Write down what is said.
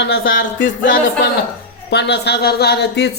50,000 तीच झालं, 50,000 झालं तीच.